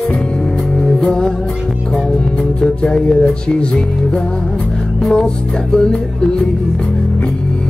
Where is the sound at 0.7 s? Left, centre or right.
Centre.